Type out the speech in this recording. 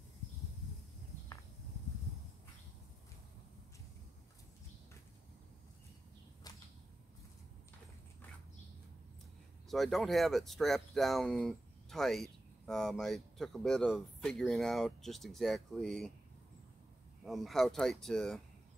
So I don't have it strapped down tight. I took a bit of figuring out just exactly how tight to